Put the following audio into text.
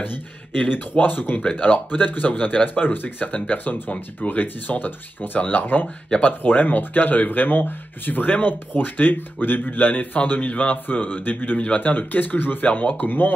Vie et les trois se complètent. Alors peut-être que ça vous intéresse pas, je sais que certaines personnes sont un petit peu réticentes à tout ce qui concerne l'argent, il n'y a pas de problème, mais en tout cas je suis vraiment projeté au début de l'année, fin 2020, début 2021, de qu'est-ce que je veux faire moi, comment